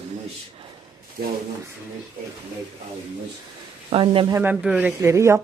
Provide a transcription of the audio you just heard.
Almış. Yavrum simit ekmek almış. Annem hemen börekleri yap.